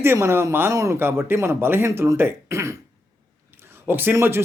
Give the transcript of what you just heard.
అయితే మన మానవులు కాబట్టి మన బలహీనతలు ఉంటాయి. ఒక సినిమా.